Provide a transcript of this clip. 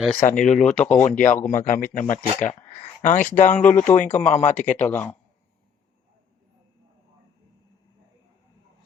Dahil sa niluluto ko, hindi ako gumagamit ng mantika. Ang isda ang lulutuin ko mga kamatik, ito lang.